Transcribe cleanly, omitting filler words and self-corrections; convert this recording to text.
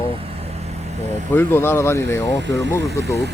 벌도 날아다니네요. 별 먹을 것도.